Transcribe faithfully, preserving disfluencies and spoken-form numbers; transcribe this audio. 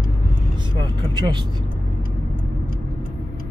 Svaka čast.